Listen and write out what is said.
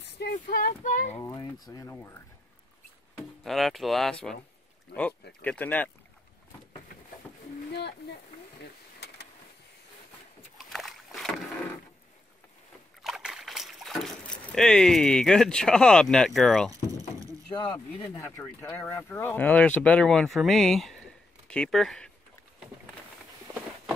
Papa? Oh, I ain't saying a word. Not after the last one. Nice pickerel. Oh, Get the net. Not. Hey, good job, net girl. Good job. You didn't have to retire after all. Well, there's a better one for me. Keeper.